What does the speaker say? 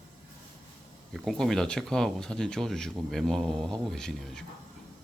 꼼꼼히 다 체크하고 사진 찍어주시고 메모하고 계시네요, 지금.